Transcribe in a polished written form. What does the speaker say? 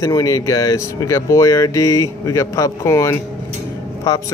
We need, guys. We got Boyardee, we got popcorn, Popsicle.